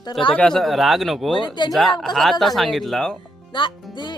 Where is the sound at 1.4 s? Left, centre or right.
Left.